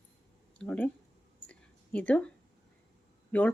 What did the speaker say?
ನೋಡಿ, ಇದು 7.